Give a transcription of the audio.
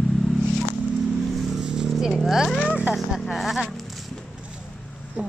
Sini. Wah.